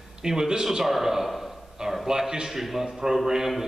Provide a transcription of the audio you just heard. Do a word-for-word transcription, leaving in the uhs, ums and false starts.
Anyway, this was our, uh, our Black History Month program.